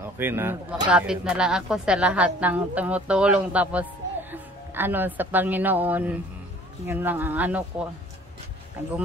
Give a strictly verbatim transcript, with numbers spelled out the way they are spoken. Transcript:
Okay na. Makapit na lang ako sa lahat ng tumutulong tapos ano sa Panginoon. Yun lang ang ano ko.